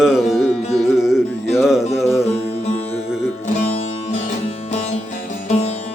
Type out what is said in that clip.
Öldür ya da öldür.